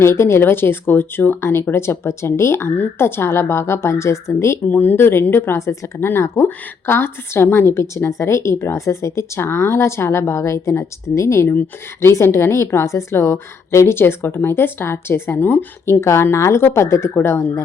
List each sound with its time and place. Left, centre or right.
0.0 s speech: left
4.7 s speech: left
15.9 s speech: left